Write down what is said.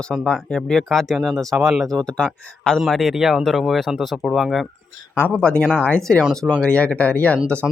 தான். எப்படியோ கார்த்தி வந்து அந்த சவாலில் தோத்துட்டான். அது மாதிரி ரியா வந்து ரொம்பவே சந்தோஷப்படுவாங்க. அப்போ பார்த்தீங்கன்னா ஐஸ்வர்யா அவனை சொல்லுவாங்க ரியா கிட்ட, ரியா இந்த.